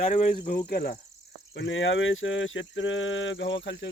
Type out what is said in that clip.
चार वेळेस गहू केला, पण यावेळेस क्षेत्र गव्हाखालचं.